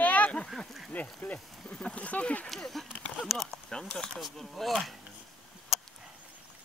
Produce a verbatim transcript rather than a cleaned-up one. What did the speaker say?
Ten kažkas dar.